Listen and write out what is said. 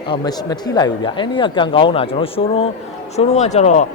အာမထိလိုက်ဘူးဗျ။အဲ့နေ့ကကံကောင်းတာကျွန်တော် showroom ကကျတော့။